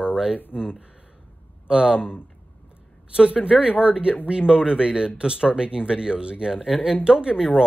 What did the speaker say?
Right? And so it's been very hard to get remotivated to start making videos again. And don't get me wrong.